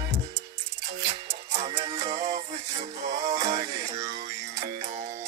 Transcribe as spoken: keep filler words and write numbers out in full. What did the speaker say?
I'm in love with your body. Girl, you know.